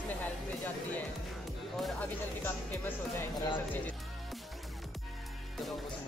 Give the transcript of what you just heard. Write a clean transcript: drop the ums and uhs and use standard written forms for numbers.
में हेल्प मिल जाती है और आगे चल के काफ़ी फेमस हो जाएंगे ये सब चीज़ें।